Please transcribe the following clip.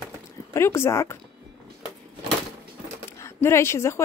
Рюкзак. До речі, заходьте.